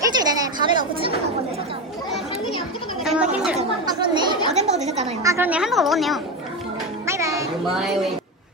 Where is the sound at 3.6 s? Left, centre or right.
Centre.